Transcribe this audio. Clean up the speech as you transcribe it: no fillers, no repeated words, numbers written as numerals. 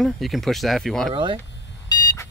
You can push that if you want. Oh, really?